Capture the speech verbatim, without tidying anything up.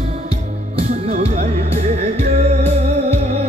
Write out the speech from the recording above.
건너갈 때면.